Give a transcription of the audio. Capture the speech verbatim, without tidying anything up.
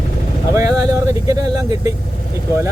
അപ്പോൾ ഏതായാലും അവർക്ക് ടിക്കറ്റ് എല്ലാം കിട്ടി. ഈ കൊല.